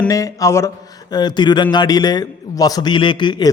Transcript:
തന്നെ അവർ തിരൂരങ്ങാടിയിലെ വസതിയിലേക്ക്.